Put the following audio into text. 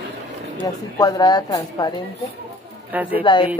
Y así cuadrada, transparente. La de la de.